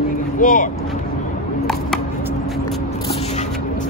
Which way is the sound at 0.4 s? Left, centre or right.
Left.